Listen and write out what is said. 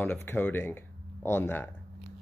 Of coating on that.